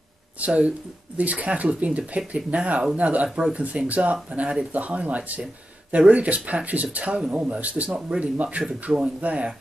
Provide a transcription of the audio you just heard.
So these cattle have been depicted now that I've broken things up and added the highlights in, they're really just patches of tone almost. There's not really much of a drawing there.